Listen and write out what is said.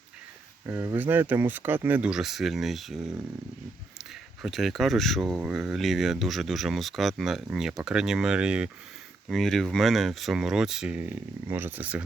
Ви знаєте, мускат не дуже сильний. Хоча і кажуть, що Лівія дуже-дуже мускатна. Ні, по крайній мірі в мене в цьому році, може, це сигнал.